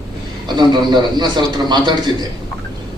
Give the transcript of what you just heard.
ಅದು ನಾನು ರಂಗನಾಥ್ ಸರ್ ಹತ್ರ ಮಾತಾಡ್ತಿದ್ದೆ.